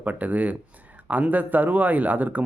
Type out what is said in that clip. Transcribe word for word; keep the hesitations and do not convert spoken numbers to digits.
பட்டது. அந்த தருவாயில் அதற்கு.